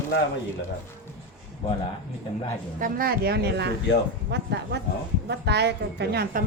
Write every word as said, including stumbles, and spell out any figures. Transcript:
ล่ามาอีกแล้วครับ บ่ละมีตำราเดียว ตำราเดียวนี่ล่ะ สูตรเดียว วัดตะวัด เอา วัดตายก็ก็ย้อนตำ